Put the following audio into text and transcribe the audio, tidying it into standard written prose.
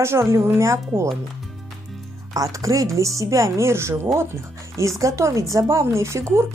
Прожорливыми акулами. Открыть для себя мир животных и изготовить забавные фигурки.